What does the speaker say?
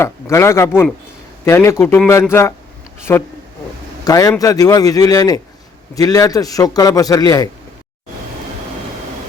गळा कापून त्याने कुटुंबांचा कायमचा दिवा विझविल्याने जिल्ह्यात शोककळा पसरली आहे.